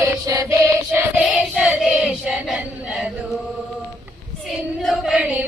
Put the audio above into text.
ದೇಶ ದೇಶ ದೇಶ ದೇಶ ನನ್ನದು, ಸಿಂಧು ಕಣಿ.